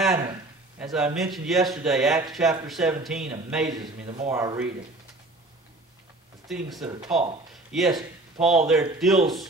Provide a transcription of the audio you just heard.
As I mentioned yesterday, Acts chapter 17 amazes me the more I read it. The things that are taught. Yes, Paul there deals